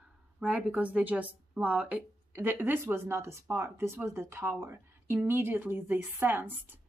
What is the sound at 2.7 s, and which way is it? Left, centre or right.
A woman's voice, right.